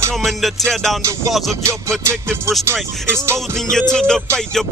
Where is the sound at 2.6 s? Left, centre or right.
Right.